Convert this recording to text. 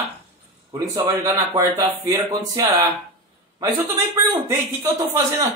O Corinthians só vai jogar na quarta-feira contra o Ceará. Mas eu também perguntei o que que eu tô fazendo.